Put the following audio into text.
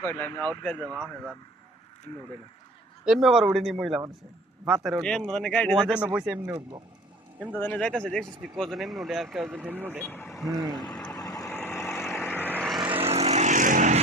কইলাম আমি আউট গাড়ি যাবো, আহে যাম, এমনি উঠে না। এমনি আবার উড়িনি মহিলা মানুষে ভাতের উঠবো। এমনি জানে গাড়ি ও যেমনি বসে এমনি উঠবো। এমনি জানে যাইতাছে, দেখছিস তুই কজন এমনি উঠে আর কজন এমনি উঠে। হুম।